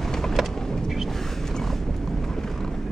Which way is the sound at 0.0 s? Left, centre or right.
Centre.